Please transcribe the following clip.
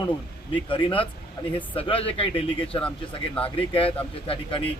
म्हणून मी करीनच. आणि हे सगळं जे काही डेलिगेशन, आमचे सगळे नागरिक आहेत, आमचे त्या ठिकाणी.